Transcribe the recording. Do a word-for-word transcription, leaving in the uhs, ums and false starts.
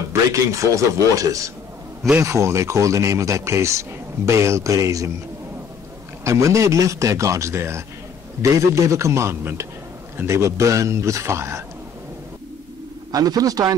Breaking forth of waters. Therefore they called the name of that place Baal-perazim. And when they had left their gods there, David gave a commandment, and they were burned with fire. And the Philistine.